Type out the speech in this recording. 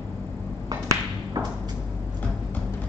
(no speech)